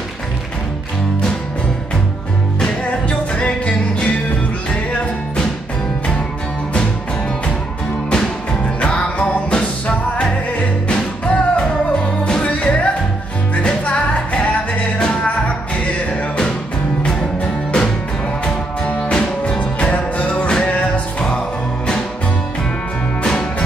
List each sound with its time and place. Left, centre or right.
3.1 s music: left
8.8 s music: left
10.9 s music: left
17.0 s music: centre
18.9 s music: left
20.4 s music: left